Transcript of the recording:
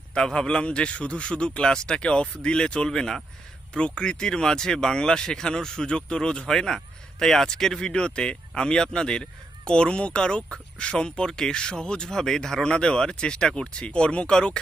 তা ভাবলাম যে শুধু শুধু ক্লাসটাকে অফ দিলে চলবে না, প্রকৃতির মাঝে বাংলা শেখানোর সুযোগ তো রোজ হয় না। তাই আজকের ভিডিওতে আমি আপনাদের কর্মকারক সম্পর্কে সহজভাবে ধারণা দেওয়ার চেষ্টা করছি। কর্মকারক।